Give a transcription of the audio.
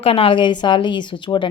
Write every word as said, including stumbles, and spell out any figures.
ఒక నాలుగైదు సార్లు ఈ స్విచ్ బోర్డ్.